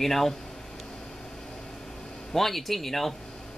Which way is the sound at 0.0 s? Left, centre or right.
Centre.